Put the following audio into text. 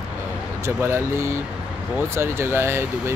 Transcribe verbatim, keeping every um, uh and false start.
जबल अली, बहुत सारी जगह है दुबई।